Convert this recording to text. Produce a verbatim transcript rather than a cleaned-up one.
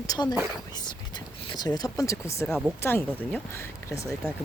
천을 가고 있습니다. 저희가 첫 번째 코스가 목장이거든요. 그래서 일단 그